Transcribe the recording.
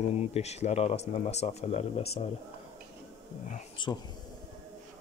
Burunun deşikləri arasında məsafələri və s. Çox.